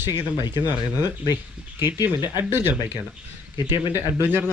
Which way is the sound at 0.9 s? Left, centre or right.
Right.